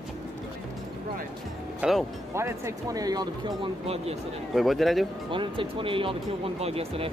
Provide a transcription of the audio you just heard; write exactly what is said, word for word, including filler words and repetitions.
Brian. Hello. Why did it take twenty of y'all to kill one bug yesterday? Wait, what did I do? Why did it take twenty of y'all to kill one bug yesterday?